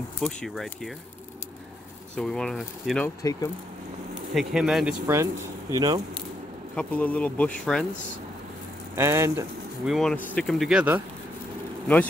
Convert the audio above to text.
Bushy right here. So we want to, you know, take him. Take him and his friends, you know, a couple of little bush friends. And we want to stick them together. Nice.